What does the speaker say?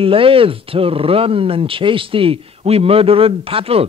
Laith to run and chase thee wi' murdered pattle.